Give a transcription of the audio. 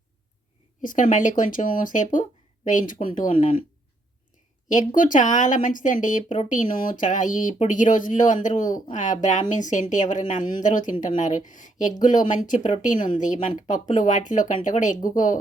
తీసుకొని మళ్ళీ కొంచెం సేపు వేయించుకుంటూ ఉన్నాను. ఎగ్గు చాలా మంచిదండి, ప్రోటీను. ఇప్పుడు ఈ రోజుల్లో అందరూ బ్రాహ్మిన్స్ ఏంటి ఎవరైనా అందరూ తింటున్నారు. ఎగ్గులో మంచి ప్రోటీన్ ఉంది. మనకి పప్పులు వాటిలో కంటే కూడా ఎగ్గు.